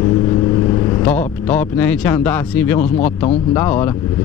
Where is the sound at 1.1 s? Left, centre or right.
Centre.